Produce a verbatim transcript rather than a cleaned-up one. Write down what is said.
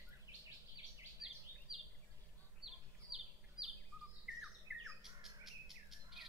(no speech)